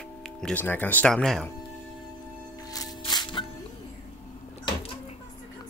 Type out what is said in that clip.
I'm just not gonna stop now.